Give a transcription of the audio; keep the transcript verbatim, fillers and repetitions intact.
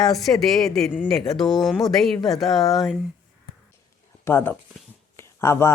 യാസ്യതേ ദിന്യഗതോ മുദൈവതാൻ. പദം. അവ.